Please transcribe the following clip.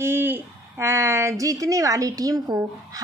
कि जीतने वाली टीम को।